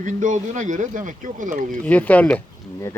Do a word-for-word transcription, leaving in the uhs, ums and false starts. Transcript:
Dibinde olduğuna göre demek ki o kadar oluyor. Yeterli. Neden?